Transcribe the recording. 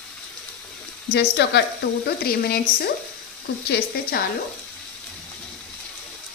Just ఒక 2 to 3 minutes cook చేస్తే చాలు.